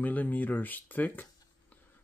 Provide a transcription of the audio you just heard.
Millimeters thick.